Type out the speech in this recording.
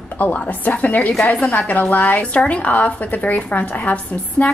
A lot of stuff in there, you guys, I'm not gonna lie. Starting off with the very front, I have some snack